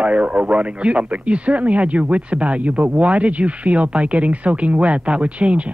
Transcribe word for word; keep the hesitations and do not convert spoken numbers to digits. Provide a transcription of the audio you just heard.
Or, or running or something. you, You certainly had your wits about you, but why did you feel by getting soaking wet that would change it?